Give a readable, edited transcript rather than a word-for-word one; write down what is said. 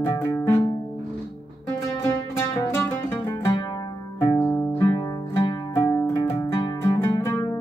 (no speech)